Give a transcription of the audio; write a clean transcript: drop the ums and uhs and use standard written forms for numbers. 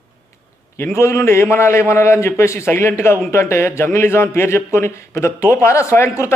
ఎన్ని రోజుల నుండి ఏమనాలి ఏమనాలి అని చెప్పేసి సైలెంట్గా ఉంటుంటే జర్నలిజం అని పేరు చెప్పుకొని పెద్ద తోపారా స్వయంకృత.